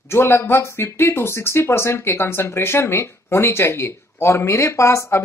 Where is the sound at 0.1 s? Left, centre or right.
Left.